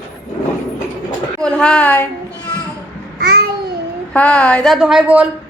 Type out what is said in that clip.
बोल हाय. हाय दादू, हाय बोल.